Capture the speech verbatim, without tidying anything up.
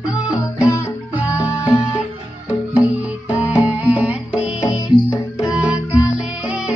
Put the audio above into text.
Tukang gas diteni bakale.